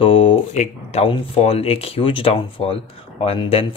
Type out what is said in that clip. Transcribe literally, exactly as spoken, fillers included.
तो एक डाउनफॉल, एक huge downfall, and then.